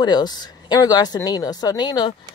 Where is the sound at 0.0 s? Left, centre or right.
Left.